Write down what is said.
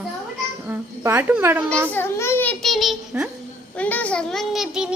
പാട്ടും പാടമ്മ. സ്വർണം കിട്ടീനി. സ്വർണം കിട്ടീനി.